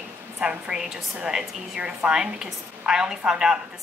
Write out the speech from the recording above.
7 Free just so that it's easier to find, because I only found out that this